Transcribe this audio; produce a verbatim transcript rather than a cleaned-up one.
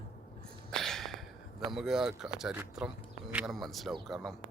നമുക്ക് ആ ക- ചരിത്രം ഇങ്ങനെ മനസ്സിലാവും. കാരണം.